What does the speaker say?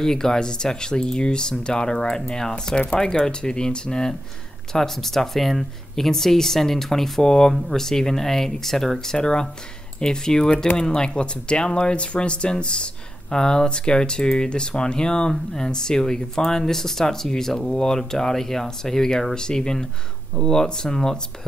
You guys is to actually use some data right now. So if I go to the internet, type some stuff in, you can see sending 24, receiving 8, etc., etc. If you were doing like lots of downloads, for instance, let's go to this one here and see what we can find. This will start to use a lot of data here. So here we go, receiving lots and lots.